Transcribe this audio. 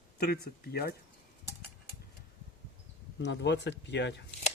35 на 25.